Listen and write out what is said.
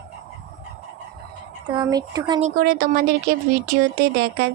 তো আমি একটুখানি করে তোমাদেরকে ভিডিওতে দেখা।